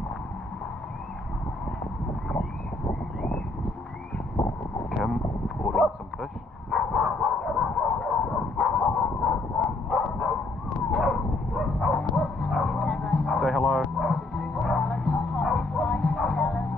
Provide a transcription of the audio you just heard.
Kim ordering some fish. Say hello.